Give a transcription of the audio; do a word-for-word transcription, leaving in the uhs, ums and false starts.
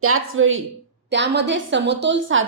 त्याचवेळी त्यामध्ये समतोल साध.